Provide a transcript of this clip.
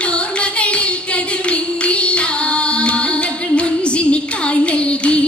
ഓർമ്മകളിൽ കതിർ മിന്നില്ല. മാലകൾ മുഞ്ചിനിക്കായി നൽകി.